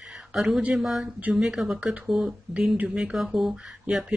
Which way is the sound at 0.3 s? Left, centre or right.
Centre.